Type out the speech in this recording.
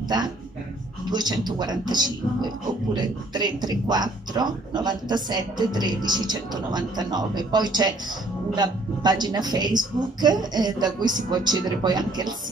245 oppure 334 97 13 199. Poi c'è una pagina Facebook da cui si può accedere poi anche al